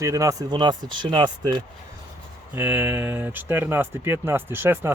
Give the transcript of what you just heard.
11, 12, 13, 14, 15, 16.